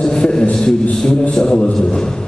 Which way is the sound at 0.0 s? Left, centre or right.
Centre.